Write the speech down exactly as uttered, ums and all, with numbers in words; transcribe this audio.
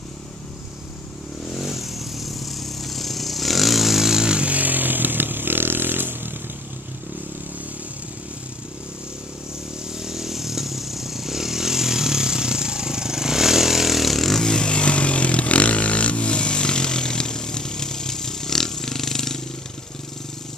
(no speech)